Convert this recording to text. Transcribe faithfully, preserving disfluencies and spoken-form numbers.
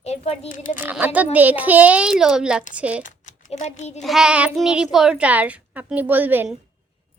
এরপর দিয়ে দিল আমার তো দেখেই লোভ লাগছে। এবার দিয়ে দিল হ্যাঁ, আপনি রিপোর্টার, আপনি বলবেন।